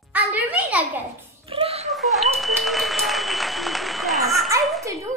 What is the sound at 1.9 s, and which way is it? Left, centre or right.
Applause, centre.